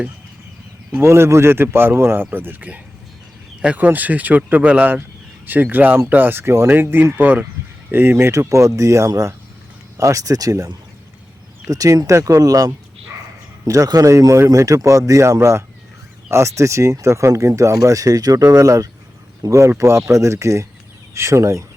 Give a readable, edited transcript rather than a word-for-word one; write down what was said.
বলে বোঝাতে পারবো না আপনাদেরকে। এখন সেই ছোট্টবেলার সেই গ্রামটা আজকে অনেক দিন পর এই মেঠো পথ দিয়ে আমরা আসতেছিলাম। তো চিন্তা করলাম, যখন এই মেঠো পথ দিয়ে আমরা আসতেছি তখন কিন্তু আমরা সেই ছোটোবেলার গল্প আপনাদেরকে শোনাই।